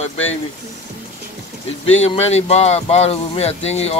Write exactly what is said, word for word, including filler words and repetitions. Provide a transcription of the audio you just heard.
Baby. It's been in many bar- bottles with me. I think it.